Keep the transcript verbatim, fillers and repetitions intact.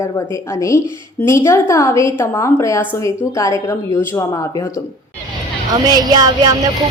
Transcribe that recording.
વધે અને નિડરતા આવે, તમામ પ્રયાસો હેતુ કાર્યક્રમ યોજવામાં આવ્યો હતો. અમે અહીંયા આવ્યા, અમને ખૂબ.